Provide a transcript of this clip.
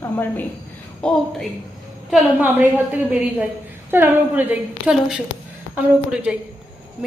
আমার মেয়ে। ও তাই, চলো মা আমরা এই ঘর থেকে বেরিয়ে যাই, চলো আমরা উপরে যাই, চলো এসো আমরা উপরে যাই।